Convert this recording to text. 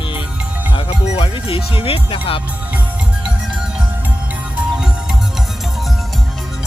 มีขบวนวิถีชีวิตนะครับ